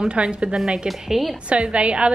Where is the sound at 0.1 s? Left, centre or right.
Right.